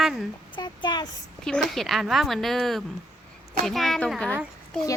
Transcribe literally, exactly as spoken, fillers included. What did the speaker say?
น จอจาน พิมพ์ก็เขียนอ่านว่าเหมือนเดิม เขียนให้มันตรงกันเลย เขียน